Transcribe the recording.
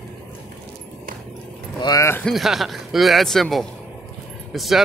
Oh, yeah. Look at that symbol. The